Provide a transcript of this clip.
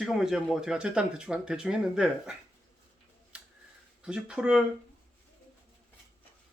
지금은 이제 뭐 제가 제 딴 대충 대충 했는데 부직포를.